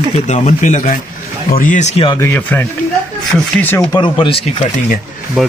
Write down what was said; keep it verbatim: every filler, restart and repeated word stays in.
पे दामन पे लगाएं। और ये इसकी आ गई है फ्रंट, फिफ्टी से ऊपर ऊपर इसकी कटिंग है।